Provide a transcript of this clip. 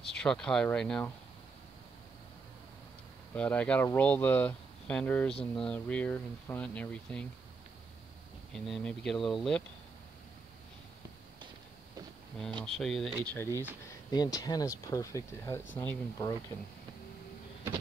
It's truck high right now. But I gotta roll the fenders and the rear and front and everything. And then maybe get a little lip. And I'll show you the HIDs. The antenna's perfect. It's not even broken.